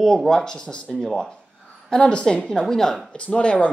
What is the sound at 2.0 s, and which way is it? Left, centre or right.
Speech, left.